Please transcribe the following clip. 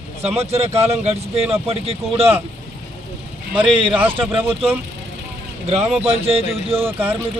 సంవత్సర కాలం గడిచిపోయినప్పటికీ కూడా మరి రాష్ట్ర ప్రభుత్వం గ్రామ పంచాయతీ ఉద్యోగ కార్మికుల.